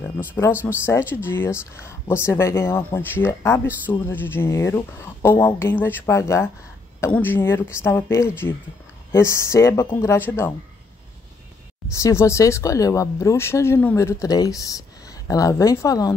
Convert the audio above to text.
Nos próximos 7 dias, você vai ganhar uma quantia absurda de dinheiro ou alguém vai te pagar um dinheiro que estava perdido. Receba com gratidão. Se você escolheu a bruxa de número 3, ela vem falando.